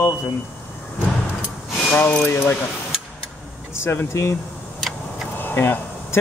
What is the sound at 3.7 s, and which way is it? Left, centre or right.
Speech, left.